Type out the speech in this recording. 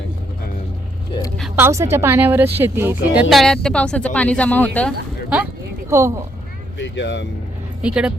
पावसाच्या पाण्यावरच शेती आहे इथे. त्या तळ्यात ते पावसाचं पाणी जमा होतं. हा? हो. Big इकडे.